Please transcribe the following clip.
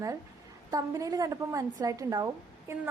തമ്പനിയിൽ കണ്ടപ്പോൾ മനസ്സിലായിട്ടുണ്ടാവും ഇന്ന്.